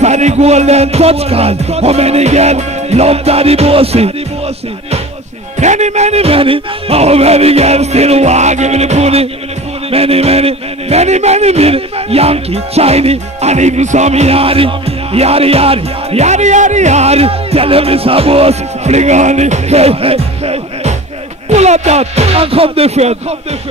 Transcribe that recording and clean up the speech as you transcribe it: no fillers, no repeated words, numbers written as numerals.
The golden touch call. How many girls love Daddy Bossy? Many, many, many. How many girls still want give me the pony? Many, many, many, many, many. Yankee, Chinese, and even some Yari. Yari, Yari, Yari, Yari, Yari. Tell them it's a boss. Fling on it. Hey, hey, hey. Pull up that and come different.